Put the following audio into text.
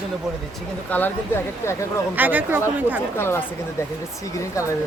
জন্য বলে দিচ্ছি, কিন্তু কালার কিন্তু এক একটা এক এক রকম। এক এক রকমই থাকবে। প্রচুর কালার আছে কিন্তু দেখেন, sea green colour.